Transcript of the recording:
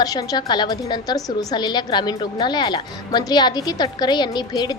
वर्षांच्या कालावधीनंतर सुरू झालेल्या ग्रामीण रुग्णालयाला मंत्री आदिती तटकरे यांनी भेट.